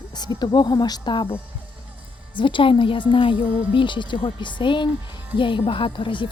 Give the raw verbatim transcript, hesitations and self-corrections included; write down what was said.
світового масштабу. Звичайно, я знаю більшість його пісень, я їх багато разів.